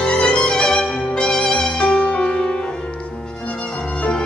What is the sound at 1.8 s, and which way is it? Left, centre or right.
Music, left.